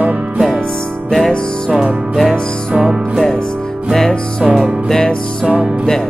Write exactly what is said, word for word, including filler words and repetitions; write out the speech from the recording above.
Desce, desce, sobe, desce, sobe, desce, desce, sobe, desce, sobe, desce.